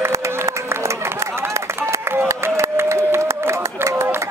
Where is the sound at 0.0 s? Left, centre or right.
Right.